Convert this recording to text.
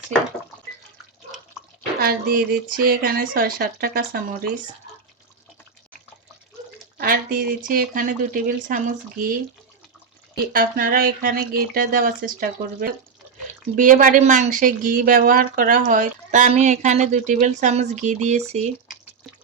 আর দিয়ে দিচ্ছি এখানে 6-7টা কাঁচামরিচ। আর দিয়ে দিচ্ছি এখানে 2 টেবিল চামচ ঘি। আপনারা এখানে ঘিটা দেওয়ার চেষ্টা করবেন। বিয়ে বাড়ির মাংসে ঘি ব্যবহার করা হয়, তা আমি এখানে 2 টেবিল চামচ ঘি দিয়েছি।